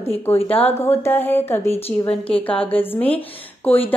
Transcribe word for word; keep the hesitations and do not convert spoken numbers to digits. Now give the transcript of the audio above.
कभी कोई दाग होता है, कभी जीवन के कागज में कोई।